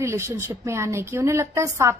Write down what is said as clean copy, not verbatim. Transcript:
Relationship में आने की। उन्हें लगता है साथ।